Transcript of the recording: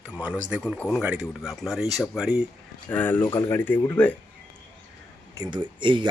তো মানুষ দেখুন কোন গাড়িতে উঠবে, আপনার এই সব গাড়ি লোকাল গাড়িতে উঠবে, কিন্তু এই।